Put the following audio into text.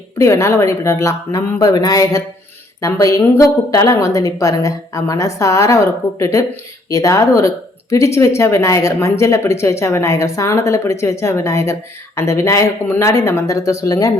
எப்படி வேணாலும் வழிபடலாம். நம்ம விநாயகர் நம்ம எங்கே கூப்பிட்டாலும் அங்கே வந்து நிற்பாருங்க. மனசார அவரை கூப்பிட்டுட்டு ஏதாவது ஒரு பிடிச்சு வச்சா விநாயகர், மஞ்சளை பிடிச்சு வச்சா விநாயகர், சாணத்தில் பிடிச்சு வச்சா விநாயகர், அந்த விநாயகருக்கு முன்னாடி இந்த மந்திரத்தை சொல்லுங்கள்.